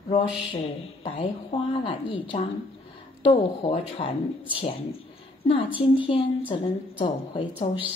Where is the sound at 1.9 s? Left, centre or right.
Left.